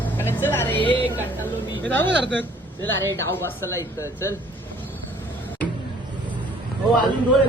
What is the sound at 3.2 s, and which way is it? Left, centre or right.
Speech, centre.